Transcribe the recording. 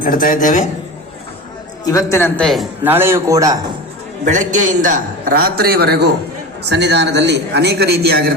ಇಡ್ತಾ ಇದ್ದೇವೆ. ಇವತ್ತಿನಂತೆ ನಾಳೆಯೂ ಕೂಡ ಬೆಳಗ್ಗೆಯಿಂದ ರಾತ್ರಿವರೆಗೂ ಸನ್ನಿಧಾನದಲ್ಲಿ ಅನೇಕ ರೀತಿಯಾಗಿರ್ತಕ್ಕಂಥ.